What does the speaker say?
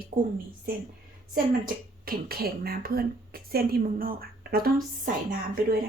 กุ้งมีเส้น เส้นมันจะแข็งๆนะเพื่อนเส้นที่เมืองนอกอะเราต้องใส่น้ำไปด้วยนะ